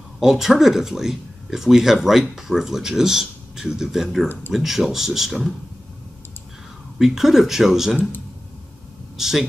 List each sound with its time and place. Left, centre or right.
0.2 s speech: centre
4.3 s speech: left
4.6 s speech: centre
7.0 s speech: centre
9.1 s speech: centre